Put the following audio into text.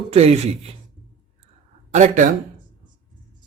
Terrific. আরেকটা।